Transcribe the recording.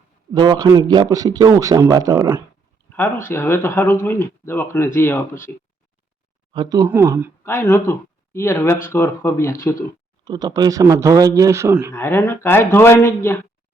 દવાખાને ગયા પછી કેવું છે આમ વાતાવરણ? સારું છે, હવે તો સારું જ હોય ને દવાખાને જઈ આવ્યા પછી. હતું હું આમ? કાંઈ નહોતું, ear wax cover phobia થયું હતું. તો તો પૈસામાં ધોવાઈ ગયા છો ને? અરે ના, કાંઈ ધોવાઈ નહીં ગયા.